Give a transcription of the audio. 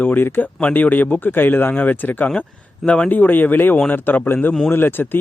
ஓடி இருக்கு. வண்டியுடைய புக்கு கையில் தாங்க வச்சுருக்காங்க. இந்த வண்டியுடைய விலை ஓனர் தரப்புலேருந்து 3 லட்சத்தி